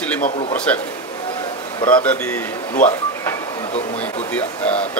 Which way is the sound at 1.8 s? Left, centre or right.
Centre.